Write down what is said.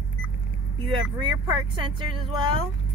You have rear park sensors as well.